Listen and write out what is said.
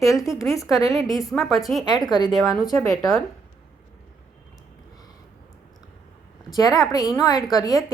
તેલથી Greece કરેલી ડીશમાં પછી એડ કરી દેવાનું છે બેટર. જ્યારે આપણે ઈનો એડ કરીએ.